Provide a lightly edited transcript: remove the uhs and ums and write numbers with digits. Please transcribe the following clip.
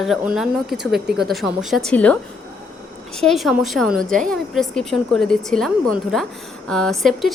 অন্যান্য কিছু ব্যক্তিগত সমস্যা ছিল, সেই সমস্যা অনুযায়ী আমি প্রেসক্রিপশন করে দিচ্ছিলাম। বন্ধুরা, সেফটির।